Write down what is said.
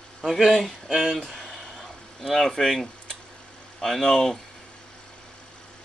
Okay, and another thing, I know.